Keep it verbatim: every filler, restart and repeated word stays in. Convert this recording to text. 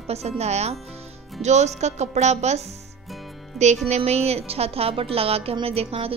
पसंद आया। जो उसका कपड़ा बस देखने में ही अच्छा था, बट लगा के हमने देखा ना तो।